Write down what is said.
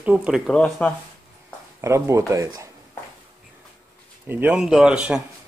Тут прекрасно работает. Идем дальше.